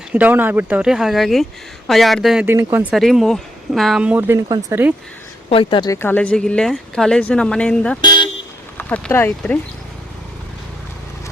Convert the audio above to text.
Down ಆಗಿಬಿಡ್ತಾವ್ರಿ. ಹಾಗಾಗಿ 2 ದಿನಕ್ಕೊಂದ್ಸರಿ, 3 ದಿನಕ್ಕೊಂದ್ಸರಿ ಹೋಯ್ತಾರೆ ರೀ ಕಾಲೇಜಿಗೆ. ಇಲ್ಲೇ ಕಾಲೇಜು ನಮ್ಮ ಮನೆಯಿಂದ ಹತ್ತಿರ ಐತ್ರಿ.